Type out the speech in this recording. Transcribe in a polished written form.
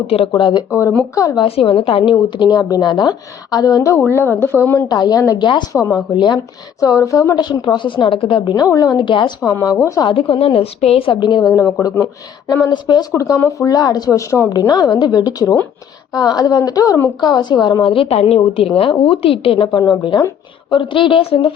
ஊற்றிடக்கூடாது. ஒரு முக்கால்வாசி வந்து தண்ணி ஊற்றுனீங்க அப்படின்னா தான் அது வந்து உள்ளே வந்து ஃபெர்மெண்ட் ஆகி அந்த கேஸ் ஃபார்ம் ஆகும் இல்லையா. ஸோ ஒரு ஃபெர்மெண்டேஷன் ப்ராசஸ் நடக்குது அப்படின்னா உள்ளே வந்து கேஸ் ஃபார்ம் ஆகும். ஸோ அதுக்கு வந்து அந்த ஸ்பேஸ் அப்படிங்கிறது வந்து நம்ம கொடுக்கணும். நம்ம அந்த ஸ்பேஸ் கொடுக்காம ஃபுல்லாக அடைச்சி வச்சிட்டோம் அப்படின்னா அது வந்து வெடிச்சிரும். அது வந்துட்டு ஒரு முக்கால்வாசி வர மாதிரி தண்ணி ஊற்றிடுங்க. ஊற்றிட்டு என்ன பண்ணணும் அப்படின்னா ஒரு 3 டேஸ்லேருந்து